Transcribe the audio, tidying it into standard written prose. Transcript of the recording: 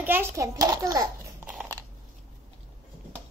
You guys can take a look.